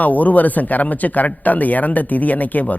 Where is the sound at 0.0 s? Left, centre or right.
Left.